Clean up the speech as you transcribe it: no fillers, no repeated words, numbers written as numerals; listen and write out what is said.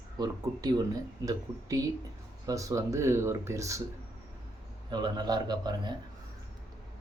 ஒரு குட்டி ஒன்று. இந்த குட்டி ப்ளஸ் வந்து ஒரு பெருசு. எவ்வளோ நல்லா இருக்கா பாருங்கள்.